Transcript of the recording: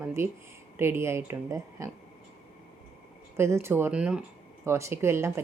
ചമ്മന്തി റെഡിയായിട്ടുണ്ട്. അപ്പോൾ ഇത് ചോറിനും ദോശയ്ക്കും എല്ലാം.